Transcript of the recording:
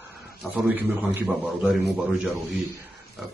Нафароне ки мехоҳанд, ки ба бародари мо барои ҷарроҳӣ.